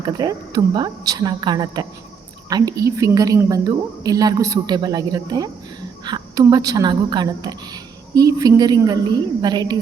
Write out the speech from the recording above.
ಹಾಕಿದ್ರೆ ತುಂಬ ಚೆನ್ನಾಗಿ ಕಾಣುತ್ತೆ. ಆ್ಯಂಡ್ ಈ ಫಿಂಗರಿಂಗ್ ಬಂದು ಎಲ್ಲರಿಗೂ ಸೂಟೇಬಲ್ ಆಗಿರುತ್ತೆ, ತುಂಬ ಚೆನ್ನಾಗೂ ಕಾಣುತ್ತೆ. ಈ ಫಿಂಗರಿಂಗಲ್ಲಿ ವೆರೈಟೀಸ್.